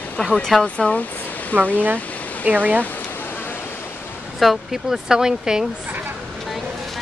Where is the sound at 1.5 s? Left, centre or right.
Right.